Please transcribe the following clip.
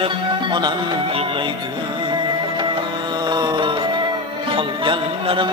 Onam yig'laydi. Qolganlarim.